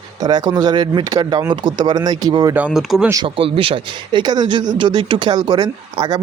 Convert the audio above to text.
তারা এখনও যারা admit card download করতে পারেন নাই, কীভাবে ডাউনলোড করবেন সকল বিষয়। এইখানে যদি একটু খেয়াল করেন, আগামী।